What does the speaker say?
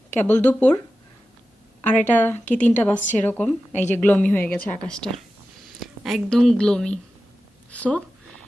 কেবল দুপুর 2:30 কি 3টা বাজছে এরকম। এই যে গ্লোমি হয়ে গেছে আকাশটা, একদম গ্লোমি। সো